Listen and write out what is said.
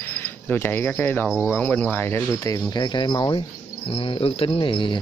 Tôi chạy các cái đầu ở bên ngoài để tôi tìm cái mối. Ước tính thì.